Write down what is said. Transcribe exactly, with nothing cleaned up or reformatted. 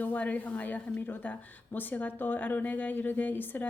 여호와를 향하여 함이로다. 모세가 또 아론에게 이르되 이스라엘.